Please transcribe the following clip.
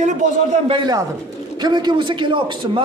Kelib bozordan bayladim. Kimniki bo'lsa kelib olib ketsin.